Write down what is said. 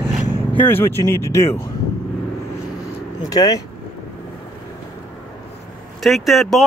Here's what you need to do. Okay? Take that bar.